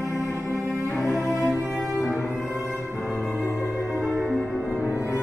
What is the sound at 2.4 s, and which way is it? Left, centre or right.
Music, left.